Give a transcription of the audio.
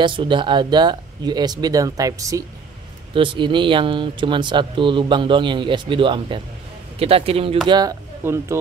Sudah ada USB dan Type C. Terus ini yang cuman satu lubang doang yang USB 2 ampere. Kita kirim juga untuk.